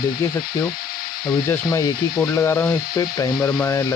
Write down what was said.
देख ही सकते हो। अभी जस्ट मैं एक ही कोट लगा रहा हूँ इस पर, प्राइमर मैंने।